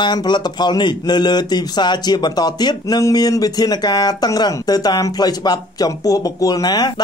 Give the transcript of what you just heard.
ផលិតផលនេះនៅលើទីផ្សារជាបន្តទៀត និងមានវិធានការតឹងរ៉ឹងទៅតាមផ្លូវច្បាប់ចំពោះបុគ្គលណា។